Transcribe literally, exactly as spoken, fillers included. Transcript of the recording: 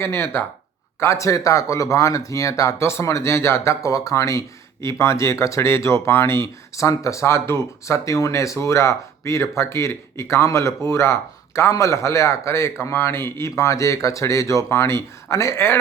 તા કાછે તા કુલભાન થીએ તા, દુશ્મન જંહિંજા ધક વખાણી, ઈ પાંજે કછડે જો પાણી. સંત સાધુ સતિયું ને સૂરા, પીર ફકીર ઈ કામલ પૂરા, કામલ હલ્યા કરે કમાણી, ઈ પાંજે કછડે જો પાણી. અને.